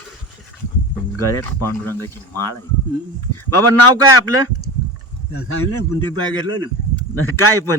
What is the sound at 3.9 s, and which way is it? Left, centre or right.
A man's voice, left.